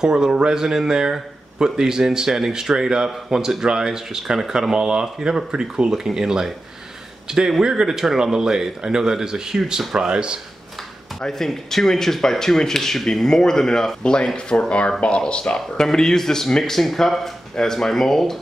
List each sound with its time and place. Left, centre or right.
0.0 s speech: centre
11.1 s speech: centre; by 15.6 s left
15.8 s speech: centre